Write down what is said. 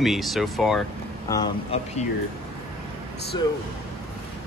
Me so far up here. So.